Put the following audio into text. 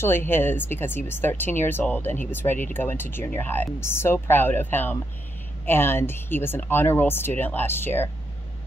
His because he was 13 years old and he was ready to go into junior high. I'm so proud of him, and he was an honor roll student last year.